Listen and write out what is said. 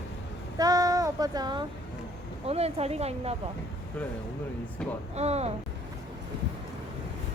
짠, 오빠 짠. 오늘 자리가 있나 봐. 그래, 오늘은 있을 것 같아. 어.